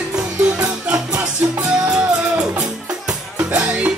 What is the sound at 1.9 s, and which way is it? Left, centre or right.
Music, centre.